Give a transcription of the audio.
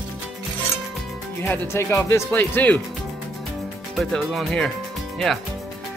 You had to take off this plate too. Plate that was on here. Yeah.